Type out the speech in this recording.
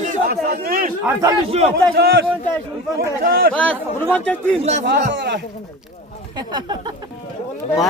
4800। 50, 49 3।